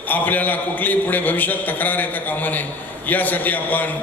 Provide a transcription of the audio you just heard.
आपल्याला कुठलीही पुढे भविष्यात तक्रार येता कामा नये, यासाठी आपण.